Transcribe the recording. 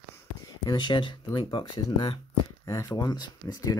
In the shed, the link box isn't there for once. It's doing